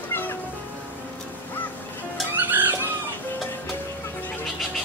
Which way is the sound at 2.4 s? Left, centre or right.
Right.